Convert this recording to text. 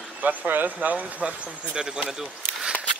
But for us now, it's not something that we're gonna do.